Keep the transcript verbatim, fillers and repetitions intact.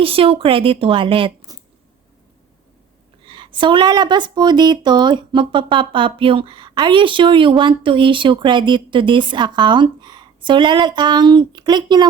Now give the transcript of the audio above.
Issue credit wallet. So, lalabas po dito, magpa-pop up yung, "Are you sure you want to issue credit to this account?" So, lalag ang click nyo lang.